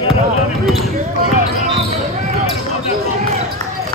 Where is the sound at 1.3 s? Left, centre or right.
Right.